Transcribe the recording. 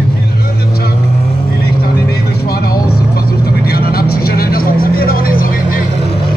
Viel Öl im Tank, die legt dann den Nebelschwaden aus und versucht damit die anderen abzuschütteln. Das funktioniert aber nicht so richtig.